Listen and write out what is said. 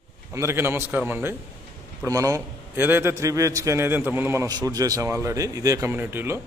అందరికీ నమస్కారం అండి. ఇప్పుడు మనం ఏదైతే 3 BHK అనేది ఇంతకుముందు మనం షూట్ చేసాం ఆల్రెడీ ఇదే కమ్యూనిటీలో.